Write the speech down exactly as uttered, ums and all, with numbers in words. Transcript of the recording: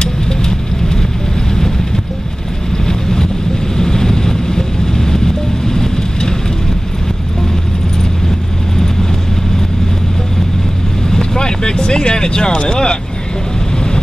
It's quite a big seat, ain't it, Charlie? Look.